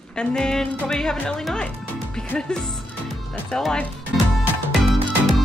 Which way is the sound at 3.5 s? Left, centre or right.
Left.